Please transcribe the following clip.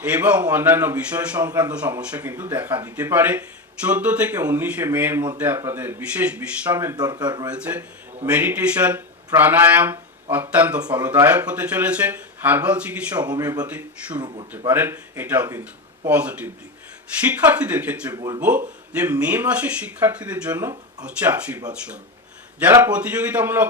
এবং অন্যান্য বিষয় সংক্রান্ত সমস্যা কিন্তু দেখা দিতে পারে। 14 থেকে 19শে মের মধ্যে আপনাদের বিশেষ বিশ্রামের দরকার রয়েছে। মেডিটেশন, প্রাণায়াম অত্যন্ত ফলদায়ক হতে চলেছে। হার্বাল চিকিৎসা, হোমিওপ্যাথি শুরু করতে পারেন, এটাও কিন্তু পজিটিভ দিক। শিক্ষার্থীদের ক্ষেত্রে বলবো যে মে মাসে শিক্ষার্থীদের জন্য হচ্ছে আশীর্বাদ স্বরূপ। যারা প্রতিযোগিতামূলক